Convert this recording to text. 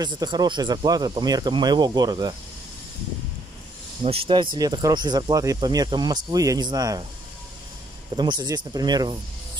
Это хорошая зарплата по меркам моего города. Но считается ли это хорошей зарплатой по меркам Москвы, я не знаю. Потому что здесь, например, в